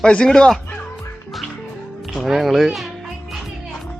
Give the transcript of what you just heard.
പൈസ ഇങ്ങോട്ട് വാ. അങ്ങനെ ഞങ്ങള്.